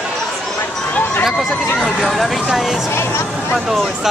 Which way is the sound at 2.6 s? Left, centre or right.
Centre.